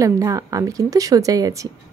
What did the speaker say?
না, আমি কিন্তু সোজাই আছি।